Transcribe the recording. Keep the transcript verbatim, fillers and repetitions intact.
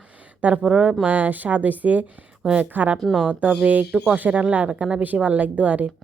তারপরে স্বাদ হয়েছে, খারাপ ন, তবে একটু কষে রানলে আর কানা বেশি ভালো লাগতো। আরে।